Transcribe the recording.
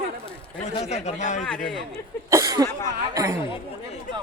โอ้ย ทั้งสั่งกันมาอยู่ทีเดียว